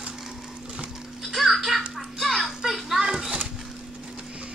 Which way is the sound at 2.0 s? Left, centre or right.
Centre.